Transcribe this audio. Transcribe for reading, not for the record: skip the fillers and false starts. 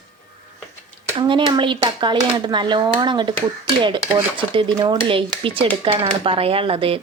അങ്ങനെ നമ്മൾ ഈ തക്കാളി അങ്ങോട്ട് നല്ലോണം അങ്ങോട്ട് കുത്തി ഉടച്ചിട്ട് ഇതിനോട് ലയിപ്പിച്ചെടുക്കാന്നാണ് പറയാനുള്ളത്.